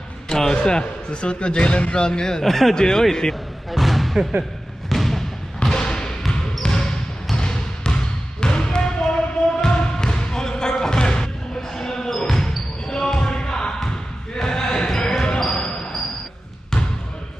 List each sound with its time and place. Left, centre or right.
0.3 s speech: centre
3.7 s music: centre
4.8 s thump: centre
5.6 s basketball bounce: centre